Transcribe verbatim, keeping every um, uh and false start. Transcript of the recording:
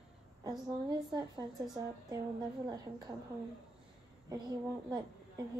As long as that fence is up, they will never let him come home. And he won't let and he.